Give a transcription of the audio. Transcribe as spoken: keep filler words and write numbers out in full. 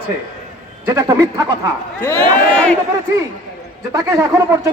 যেটা একটা মিথ্যা কথা। আমরা জানতে পেরেছি যে তাকে এখনো পর্যন্ত।